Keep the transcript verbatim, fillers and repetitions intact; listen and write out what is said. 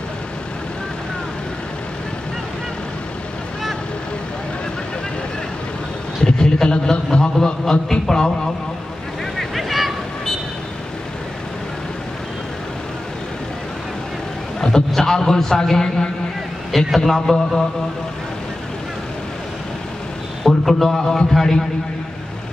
खेल का लगभग अंतिम पड़ाव। तो चार गोल आगे हैं, एक तक लाभ उरकुंडवा खिलाड़ी।